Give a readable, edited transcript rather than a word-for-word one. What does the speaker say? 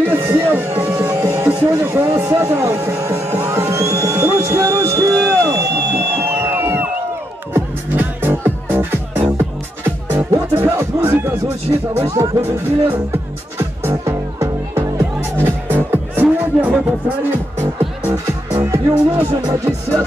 Привет всем, кто сегодня в полосатом. Ручки, ручки! Вот такая вот музыка звучит обычно в клубе «Дилер». Сегодня мы повторим и умножим на десятки.